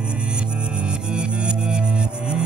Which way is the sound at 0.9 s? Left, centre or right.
Right.